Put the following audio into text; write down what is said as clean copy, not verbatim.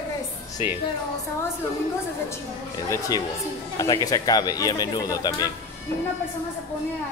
Res. Sí. Pero sábados y domingos es de chivo. Es de chivo. Sí. Hasta que se acabe, y a menudo también. Y una persona se pone a